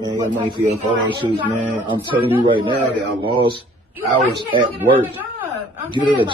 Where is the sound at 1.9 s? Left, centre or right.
Centre.